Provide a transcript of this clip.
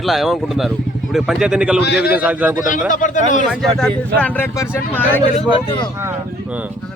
ఎట్లా ఏమనుకుంటున్నారు? ఇప్పుడు పంచాయతీ ఎన్నికల్లో ఇదే విజయం సాధించాలనుకుంటున్నారా? 100% మాదే గెలుపు. ఆ.